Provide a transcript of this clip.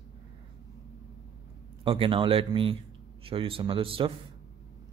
Okay, now let me show you some other stuff.